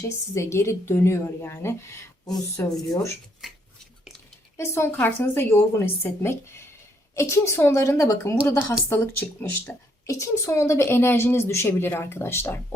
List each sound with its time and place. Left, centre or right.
0.3 s a woman's voice: left
2.2 s a woman's voice: left
4.5 s a woman's voice: left
8.9 s speech: left
10.1 s a woman's voice: left